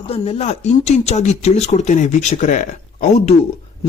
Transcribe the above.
ಅದನ್ನೆಲ್ಲ ಇಂಚಿಂಚಾಗಿ ತಿಳಿಸ್ಕೊಡ್ತೇನೆ ವೀಕ್ಷಕರೇ. ಹೌದು.